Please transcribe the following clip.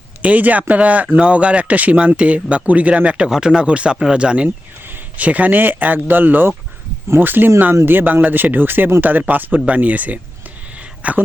এই যে আপনারা নওগাঁর একটা সীমান্তে বা কুড়িগ্রামে একটা ঘটনা ঘটছে আপনারা জানেন, সেখানে একদল লোক মুসলিম নাম দিয়ে বাংলাদেশে ঢুকছে এবং তাদের পাসপোর্ট বানিয়েছে। এখন।